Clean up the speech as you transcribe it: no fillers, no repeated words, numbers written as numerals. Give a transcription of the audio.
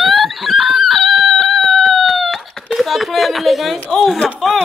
Stop playing me, little gangsta. Oh, my phone.